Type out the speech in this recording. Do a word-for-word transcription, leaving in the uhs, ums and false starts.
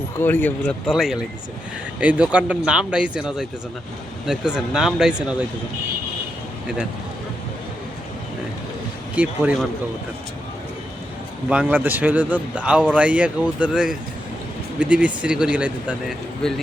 করিয়ে পুরো তলাই গেলাই দিছে। এই দোকানটার নামটাই চেনা যাইতেছে না, দেখতেছেন, নামটাই চেনা যাইতেছে না। এই দেন, হ্যাঁ, কি পরিমাণ কবুতর। বাংলাদেশ হইলে তো দাওরাইয়া কবুতরের বিধি বিশ্রী করে গেলাই দিত বিল্ডিং।